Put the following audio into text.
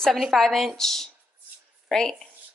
75 inch, right?